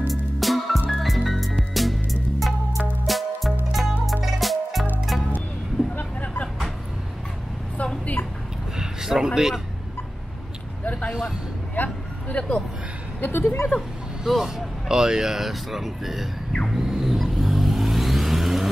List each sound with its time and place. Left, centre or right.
0.1 s music: centre
5.9 s vehicle: left
8.7 s a sound: centre
11.1 s vehicle: centre
11.7 s vehicle: left
13.2 s speech: left
13.7 s speech: centre
16.7 s vehicle: centre